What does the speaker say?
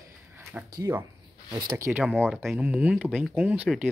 Aqui, ó, esse aqui é de amora, tá indo muito bem, com certeza.